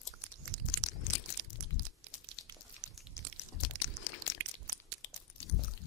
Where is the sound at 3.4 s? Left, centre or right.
Left.